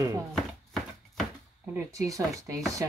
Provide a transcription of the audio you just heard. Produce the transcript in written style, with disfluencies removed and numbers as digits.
これを小さいして一緒。